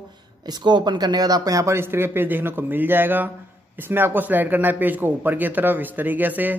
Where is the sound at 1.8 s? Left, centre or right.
Right.